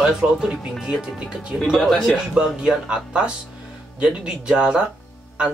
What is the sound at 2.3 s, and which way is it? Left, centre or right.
Speech, centre.